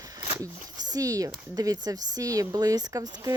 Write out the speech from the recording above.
Всі, дивіться, всі блискавки.